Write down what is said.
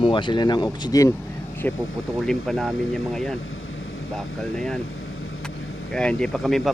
Kumuha sila ng oxygen kasi puputulin pa namin yung mga yan. Bakal na yan. Kaya hindi pa kami.